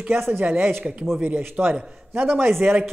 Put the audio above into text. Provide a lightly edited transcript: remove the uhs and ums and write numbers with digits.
Que essa dialética que moveria a história nada mais era que